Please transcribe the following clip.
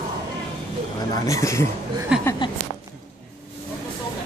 Kanan iki.